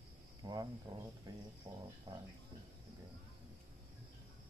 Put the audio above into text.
1, 2, 3, 4, 5, 6, 7, 8.